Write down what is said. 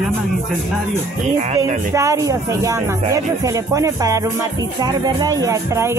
Llaman incensarios. Incensario se llama. Y eso se le pone para aromatizar, ¿verdad? Y atraer.